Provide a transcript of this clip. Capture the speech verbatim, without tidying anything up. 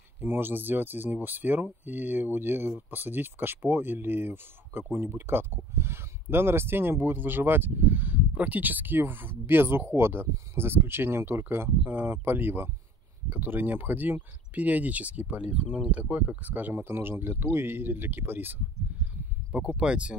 И можно сделать из него сферу и посадить в кашпо или в какую-нибудь катку. Данное растение будет выживать практически без ухода, за исключением только э, полива, который необходим, периодический полив, но не такой, как, скажем, это нужно для туи или для кипарисов. Покупайте.